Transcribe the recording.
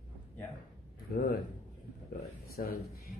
Yeah. Good. Good. So.